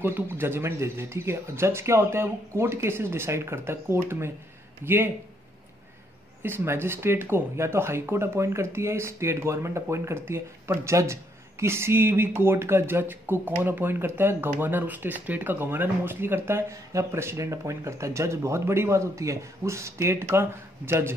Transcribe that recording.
को तू जजमेंट दे दे, ठीक है। जज क्या होता है, वो court cases decide करता है कोर्ट में। ये इस मैजिस्ट्रेट को या तो high court appoint करती है, state government appoint करती है, पर जज किसी भी कोर्ट का जज को कौन अपॉइंट करता है, गवर्नर, उस स्टेट का गवर्नर मोस्टली करता है या प्रेसिडेंट अपॉइंट करता है। जज बहुत बड़ी बात होती है, उस स्टेट का जज।